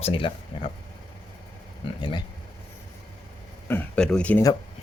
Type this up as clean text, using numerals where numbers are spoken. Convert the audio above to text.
สนิทแล้วนะครับ เห็นไหม เปิดดูอีกทีนึงครับ